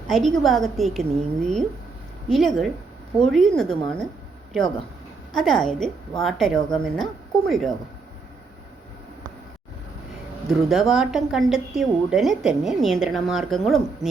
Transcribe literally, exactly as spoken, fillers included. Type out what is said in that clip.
അരികു ഭാഗത്തേക്ക് നീങ്ങുകയും ഇലകൾ പൊഴിയുന്നതുമാണ് രോഗം. അതായത് വാട്ടരോഗമെന്ന കുമിൾ രോഗം. ദ്രുതവാട്ടം കണ്ടെത്തിയ ഉടനെ തന്നെ നിയന്ത്രണ മാർഗങ്ങളും.